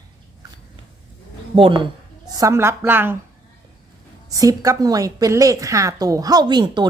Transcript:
บนสำหรับล่าง10กับหน่วยเป็นเลข5ตัวเฮาวิ่งตัว